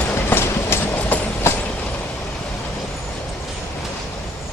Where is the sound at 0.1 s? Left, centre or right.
Left.